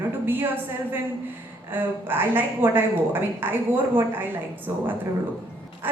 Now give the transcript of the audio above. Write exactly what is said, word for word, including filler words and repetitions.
To be yourself and I like what I wore. I mean, I wore what I like, so അത്രേ ഉള്ളൂ.